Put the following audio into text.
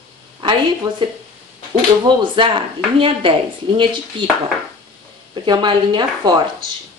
Aí eu vou usar linha 10, linha de pipa, porque é uma linha forte.